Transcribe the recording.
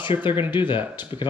Sure if they're going to do that. We can